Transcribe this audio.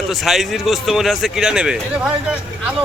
তো সাইজের গোস্ত মনে হচ্ছে কিরা নেবে?